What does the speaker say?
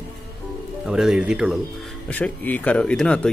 അവരത് എഴുതിയിട്ടുള്ളത്. പക്ഷേ ഈ ഇതിനകത്ത്.